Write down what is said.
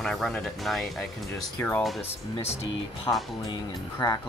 When I run it at night, I can just hear all this misty poppling and crackling.